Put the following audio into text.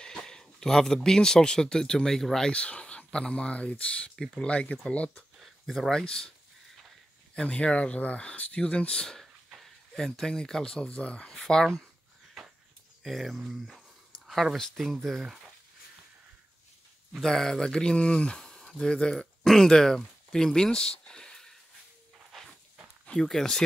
To have the beans also to make rice. Panama, it's people like it a lot with rice. And here are the students and technicals of the farm harvesting the green beans. You can see.